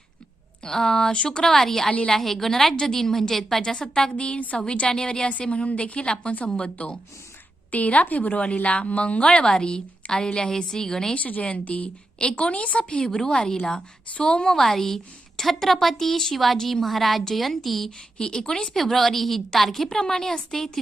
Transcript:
शुक्रवारी आलेला आहे गणराज्य दिन, म्हणजे प्रजासत्ताक दिन, 26 जानेवारी असे म्हणून देखील आपण संबोधतो. 13 फेब्रुवारीला मंगळवारी आलेले आहे श्री गणेश जयंती. 19 फेब्रुवारीला सोमवारी छत्रपती शिवाजी महाराज जयंती. ही 19 फेब्रुवारी ही तारखेप्रमाणे असते.